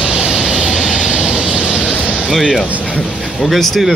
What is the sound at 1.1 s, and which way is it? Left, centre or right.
Vehicle, right.